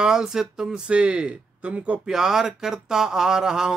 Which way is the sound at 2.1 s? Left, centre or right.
Centre.